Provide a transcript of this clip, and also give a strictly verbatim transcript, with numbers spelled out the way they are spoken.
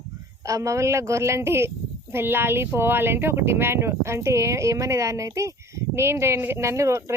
మామూలుగా గొర్రెలంటే వెళ్ళాలి పోవాలంటే ఒక డిమాండ్ అంటే ఏ- ఏమనేదాన్ని అయితే నేను రెండు నన్ను.